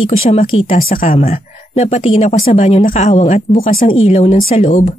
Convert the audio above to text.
Ko siya makita sa kama. Napatingin ako sa banyo, nakaawang at bukas ang ilaw nun sa loob.